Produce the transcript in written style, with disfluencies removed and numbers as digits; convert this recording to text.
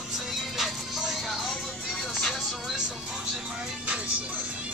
Got all of the accessories, some Gucci Mane flexing.